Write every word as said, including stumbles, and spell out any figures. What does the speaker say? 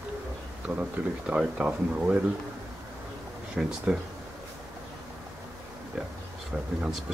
Da natürlich der Altar vom Roedl, schönste. Ja, das freut mich ganz besonders.